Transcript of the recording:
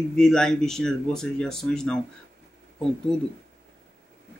Vir lá investir nas bolsas de ações, não. Contudo,